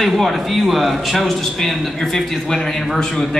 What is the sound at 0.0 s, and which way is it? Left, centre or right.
A man's voice, centre.